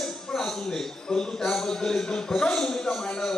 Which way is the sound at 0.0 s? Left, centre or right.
Centre.